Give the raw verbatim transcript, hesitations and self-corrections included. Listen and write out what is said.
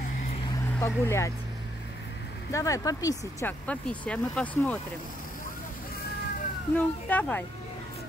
Погулять. Давай, пописай, Чак, пописай, а мы посмотрим. Ну, давай.